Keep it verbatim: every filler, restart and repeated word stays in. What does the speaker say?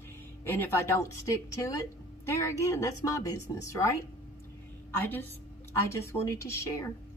And if I don't stick to it, there again, that's my business, right? I just, I just wanted to share.